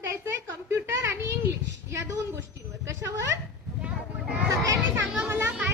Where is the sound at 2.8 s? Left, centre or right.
Right.